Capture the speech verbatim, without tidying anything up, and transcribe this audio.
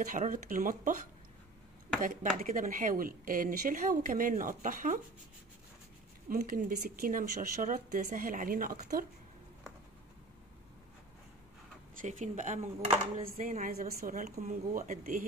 حرارة المطبخ. بعد كده بنحاول نشيلها وكمان نقطعها، ممكن بسكينة مشرشرة تسهل علينا أكتر. شايفين بقى من جوه عاملة إزاي؟ أنا عايزة بس اوريها لكم من جوه قد إيه.